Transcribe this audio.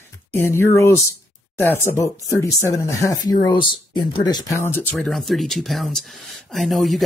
In euros, that's about 37.5 euros. In British pounds, it's right around 32 pounds. I know you guys.